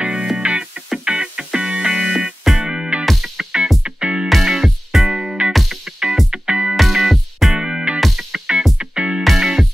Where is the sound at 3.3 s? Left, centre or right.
Right.